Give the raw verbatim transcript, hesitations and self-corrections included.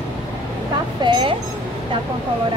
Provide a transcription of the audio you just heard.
O café tá com a coloração.